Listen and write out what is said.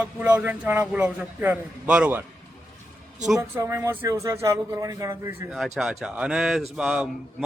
પુલાવ છે અને ચણા પુલાવ છે અત્યારે. ટૂંક સમયમાં સેવસળ ચાલુ કરવાની ગણતરી છે. અચ્છા, અને.